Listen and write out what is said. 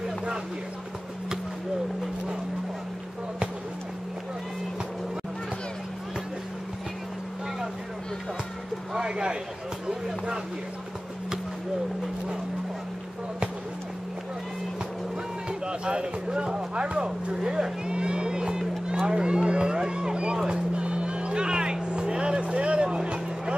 Not here. All right, guys. Who is not here? Hyro, you're here. Hyro, you're all right. So one. Nice. Stay on it, stay on it.